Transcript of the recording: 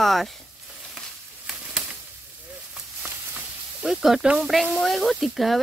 Kuwi godhong pringmu iku digawe.